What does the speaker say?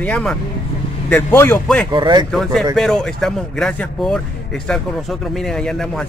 Llama? Del pollo, pues. Correcto. correcto. Entonces, Pero estamos, gracias por estar con nosotros. Miren, allá andamos.